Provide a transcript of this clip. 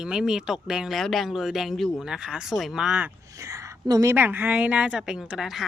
ไม่มีตกแดงแล้วแดงเลยแดงอยู่นะคะ สวยมาก หนูมีแบ่งให้น่าจะเป็นกระถาง